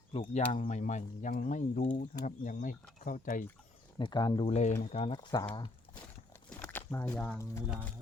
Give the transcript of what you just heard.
ปลูกยางใหม่ ๆ ยังไม่รู้นะครับ ยังไม่เข้าใจ ในการดูแลในการรักษา หน้ายางเวลา